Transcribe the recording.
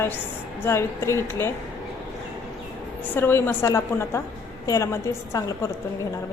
जावित्री घेतले. सर्वही मसाला आपण आता तेलामध्ये चांगलं परतून घेणार.